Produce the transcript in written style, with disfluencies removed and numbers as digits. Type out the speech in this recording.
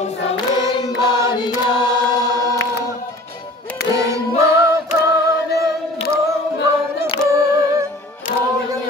웬 말이냐. 백마타는 못.